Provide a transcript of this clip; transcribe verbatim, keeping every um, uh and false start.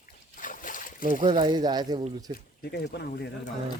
लवकर जाई जायचं बोलू. ठीक आहे, हे पण आवडी.